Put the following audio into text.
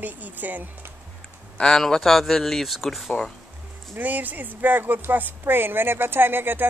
Be eaten. And what are the leaves good for? Leaves is very good for spraying. Whenever time you get a